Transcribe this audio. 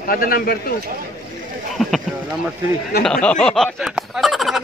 Ada number 2. Number 3. Number 3.